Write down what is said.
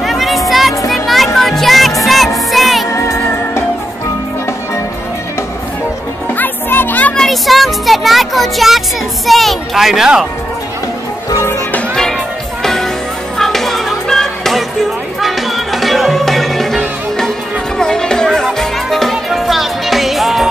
How many songs did Michael Jackson sing? I said, how many songs did Michael Jackson sing? I know. I wanna rock with you. I wanna move with you. Come on, girl, rock with me.